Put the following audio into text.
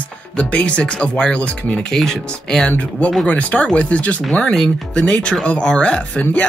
The basics of wireless communications. And what we're going to start with is just learning the nature of RF. And yeah,